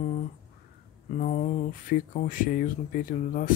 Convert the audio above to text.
não ficam cheios no período da